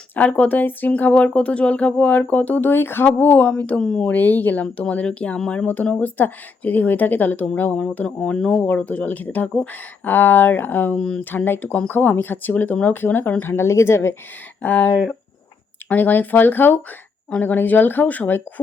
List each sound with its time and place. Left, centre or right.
0.2 s speech: left
3.8 s speech: centre
4.1 s speech: left; by 8.6 s centre
8.6 s speech: left
10.9 s speech: centre
11.2 s speech: left
13.7 s speech: left
14.6 s speech: left